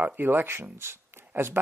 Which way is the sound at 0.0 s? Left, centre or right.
Right.